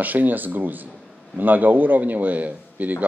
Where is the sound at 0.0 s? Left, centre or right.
Right.